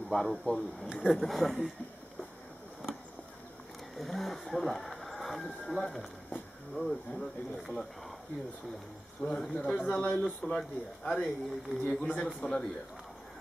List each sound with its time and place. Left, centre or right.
0.1 s speech: centre
3.9 s speech: centre
9.3 s speech: centre